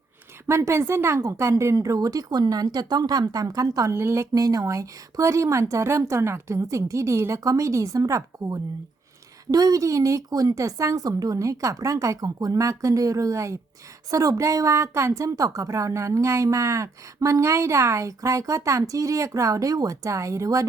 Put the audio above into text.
มันเป็นเส้นทางของการเรียนรู้ที่คุณนั้นจะต้องทำตามขั้นตอนเล็กๆน้อยๆเพื่อที่มันจะเริ่มตระหนักถึงสิ่งที่ดีและก็ไม่ดีสำหรับคุณ ด้วยวิธีนี้คุณจะสร้างสมดุลให้กับร่างกายของคุณมากขึ้นเรื่อยๆ สรุปได้ว่าการเชื่อมต่อกับเรานั้นง่ายมาก มันง่ายดายใครก็ตามที่เรียกเราด้วยหัวใจหรือว่า